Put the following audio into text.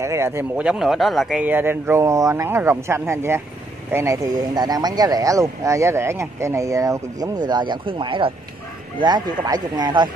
Cái giờ thêm một giống nữa đó là cây dendro nắng rồng xanh ha anh chị ha. Cây này thì hiện tại đang bán giá rẻ luôn, giá rẻ nha. Cây này giống như là dạng khuyến mãi rồi, giá chỉ có 70 ngàn thôi.